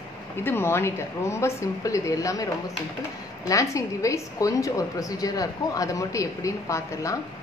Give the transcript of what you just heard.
இது மானிட்டர். ரொம்ப சிம்பிள், இது எல்லாமே ரொம்ப simple. Lancing device கொஞ்சம் ஒரு ப்ரொசீஜராக இருக்கும், அதை மட்டும் எப்படின்னு பார்த்துடலாம்.